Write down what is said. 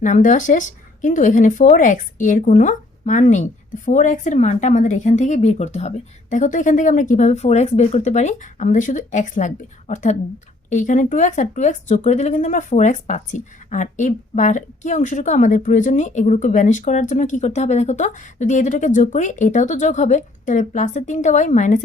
নাম দেওয়া শেষ, কিন্তু এখানে 4x এর কোনো মান নেই। তো 4x এর মানটা আমাদের এখান থেকে বের করতে হবে। দেখো তো এখান থেকে আমরা কীভাবে 4x বের করতে পারি। আমাদের শুধু এক্স লাগবে, অর্থাৎ এইখানে 2x আর 2x যোগ করে দিলে কিন্তু আমরা 4x পাচ্ছি। আর এই বাকি অংশটুকু আমাদের প্রয়োজন নেই, এগুলোকে ভ্যানিশ করার জন্য কি করতে হবে দেখো তো, যদি এই দুটোকে যোগ করি এটাও তো যোগ হবে, তাহলে প্লাসের তিনটা ওয়াই মাইনাসের।